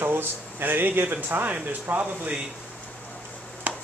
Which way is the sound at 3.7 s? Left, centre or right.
Right.